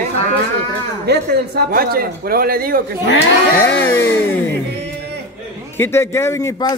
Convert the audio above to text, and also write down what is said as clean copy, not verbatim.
Vete del sapo. Guache, por eso le digo que sí. Kevin. Quite Kevin y pase.